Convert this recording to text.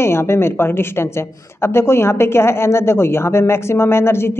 है, यहाँ पे मेरे पास डिस्टेंस है। अब देखो यहाँ पे क्या है, एनर्जी, देखो यहाँ पे मैक्सिमम एनर्जी थी।